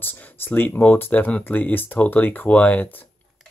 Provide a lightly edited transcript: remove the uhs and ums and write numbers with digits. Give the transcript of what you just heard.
Sleep mode definitely is totally quiet.